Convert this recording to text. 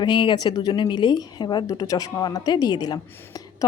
ভেঙে গেছে, দুজনে মিলেই এবার দুটো চশমা বানাতে দিয়ে দিলাম। তো।